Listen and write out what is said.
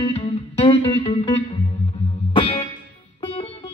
(no speech)